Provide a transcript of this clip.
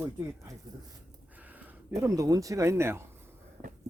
이쪽에 다 있거든. 여름도 운치가 있네요.